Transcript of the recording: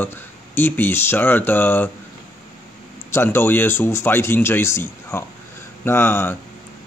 1:12的战斗耶稣 Fighting Jesse，好，那。